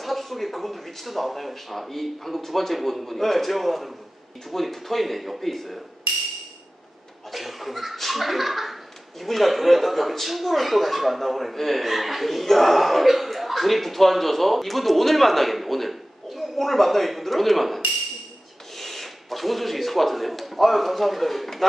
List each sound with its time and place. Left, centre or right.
0.0 s speech: centre
7.2 s chuckle: centre
9.2 s a man's voice: centre